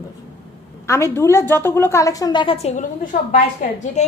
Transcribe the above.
আমি দুলের যতগুলো কালেকশন দেখাচ্ছি এগুলো কিন্তু সব 22 ক্যারেট, যেটাই।